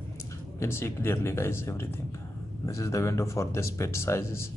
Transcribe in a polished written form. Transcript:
You can see clearly guys everything. This is the window for this pet sizes.